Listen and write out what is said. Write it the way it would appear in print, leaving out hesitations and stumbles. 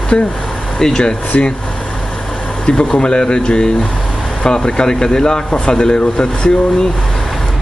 E jazzy, tipo come l'RJ, fa la precarica dell'acqua, fa delle rotazioni.